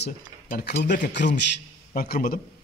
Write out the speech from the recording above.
Yani kırıldı derken kırılmış. Ben kırmadım.